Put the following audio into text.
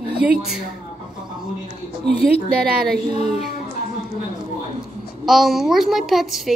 Yeet. Yeet that out of here. Where's my pet's face?